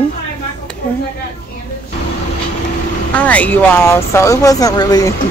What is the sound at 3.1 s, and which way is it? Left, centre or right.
Speech, centre.